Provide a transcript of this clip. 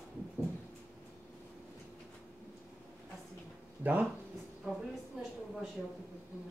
Да? Изпробвали ли сте нещо във вашия опит?